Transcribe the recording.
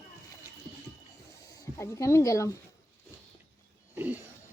আজকে আমি গেলাম।